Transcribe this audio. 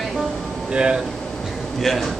Yeah. Yeah.